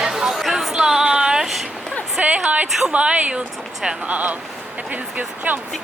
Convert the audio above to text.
Kızlar, say hi to my YouTube channel. Hepiniz gözüküyor mu?